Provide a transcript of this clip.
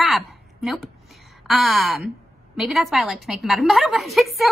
Nope. Maybe that's why I like to make them out of Metal Magic so